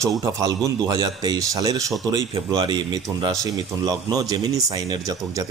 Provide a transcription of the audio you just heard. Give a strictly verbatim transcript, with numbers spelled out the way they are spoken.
চৌঠা ফাল্গুন দু হাজার তেইশ সালের সতেরোই ফেব্রুয়ারি মিথুন রাশি, মিথুন লগ্ন, জেমিনি সাইনের জাতক।